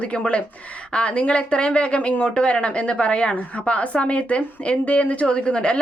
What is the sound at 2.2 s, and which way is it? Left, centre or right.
A woman's voice, left.